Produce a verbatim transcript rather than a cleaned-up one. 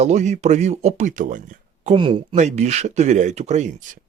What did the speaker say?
Провів опитування, кому найбільше довіряють українці.